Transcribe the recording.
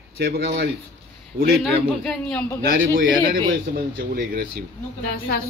Ți-ai băgat, Mariț? Ulei prea mult. N-are voie, n-are voie să mănânce ulei grăsimi. Nu, că Dar s-a